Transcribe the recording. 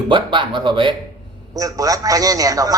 เบิดบ้านว่าเถอะไป เลิกเบิดพญายเนียนออกม